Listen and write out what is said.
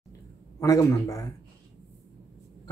வணக்கம் நண்பா.